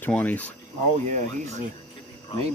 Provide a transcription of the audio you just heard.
20s. Oh yeah, he's maybe.